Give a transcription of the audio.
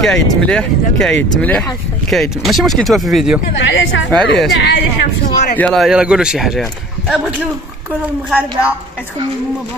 كايت مليح، كايت مليح، كايت ماشي مشكل توقف في الفيديو. معليش. معليش. عادي، حنا مشهورين. يلا يلا قولوا شي حاجة يلا. بغيت لكم المغاربة عندكم.